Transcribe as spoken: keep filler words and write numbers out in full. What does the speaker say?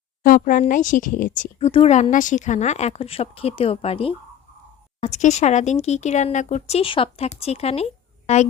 সব রান্নাই শিখে গেছি। শুধু রান্না শেখা না, এখন সব খেতেও পারি। আজকে সারাদিন কি কি রান্না করছি সব থাকছে এখানে। লাইক।